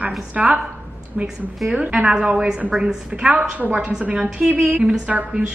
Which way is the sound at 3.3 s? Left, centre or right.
Right.